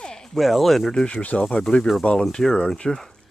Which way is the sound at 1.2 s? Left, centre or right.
Left.